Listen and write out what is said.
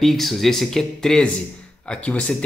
Megapixels, esse aqui é 13. Aqui você